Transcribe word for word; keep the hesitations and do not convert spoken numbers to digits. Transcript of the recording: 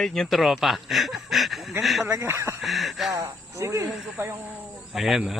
Yung tropa. Ganun talaga. Sige. Ko pa yung Ayan, ah.